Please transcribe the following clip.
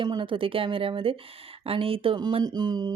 म्हणत होते कॅमेऱ्यामध्ये. आणि इथं.